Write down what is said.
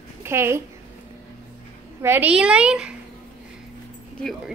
Okay. Ready, Elaine?